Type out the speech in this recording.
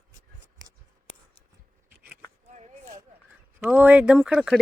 हो, एकदम खडखडीत.